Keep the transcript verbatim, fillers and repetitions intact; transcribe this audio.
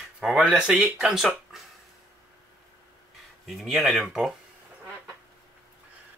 On va l'essayer comme ça. Les lumières n'allument pas.